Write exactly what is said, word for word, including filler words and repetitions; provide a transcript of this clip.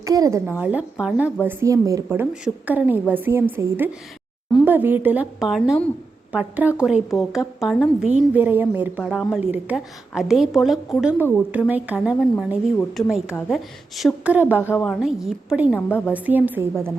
வைக்கிறதுனால பண வசியம் ஏற்படும். சுக்கிரனை வசியம் செய்து நம்ம வீட்டில் பணம் பற்றாக்குறை போக்க, பணம் வீண் விரயம் ஏற்படாமல் இருக்க, அதே போல் குடும்ப ஒற்றுமை, கணவன் மனைவி ஒற்றுமைக்காக சுக்கிர பகவானை இப்படி நம்ம வசியம் செய்வதனால்.